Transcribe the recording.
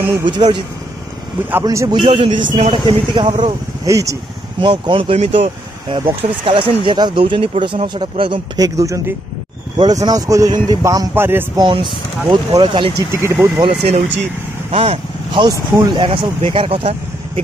ମୁଁ ବୁଝିପାରୁଛି, ଆପଣ ନିଶ୍ଚୟ ବୁଝିପାରୁଛନ୍ତି ଯେ ସିନେମାଟା କେମିତିକା ଭାବରେ ହେଇଛି। ମୁଁ ଆଉ କ'ଣ କହିମି? ତ box office collection ଯେଟା ଦେଉଛନ୍ତି ପ୍ରଡକ୍ସନ୍ ହାଉସ୍, ସେଟା ପୁରା ଏକଦମ ଫେକ୍ ଦେଉଛନ୍ତି। ପ୍ରଡକ୍ସନ୍ ହାଉସ୍ କହିଦେଉଛନ୍ତି ବାମ୍ପା ରେସ୍ପନ୍ସ, ବହୁତ ଭଲ ଚାଲିଛି, ଟିକେଟ୍ ବହୁତ ଭଲ ସେଲ୍ ହେଉଛି, ହଁ, ହାଉସଫୁଲ୍। ଏକା ସବୁ ବେକାର କଥା।